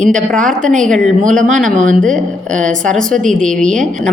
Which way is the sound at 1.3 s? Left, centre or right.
Right.